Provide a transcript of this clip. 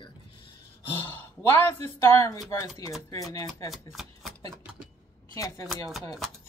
Why is the star in reverse here, Spirit and Ancestors? Cancer, Leo, Cups.